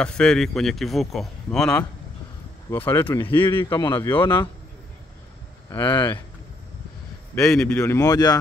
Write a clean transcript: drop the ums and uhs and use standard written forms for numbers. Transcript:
Feri kwenye kivuko. Umeona? Ghorofa letu ni hili kama unavyoona. Bei ni bilioni 1.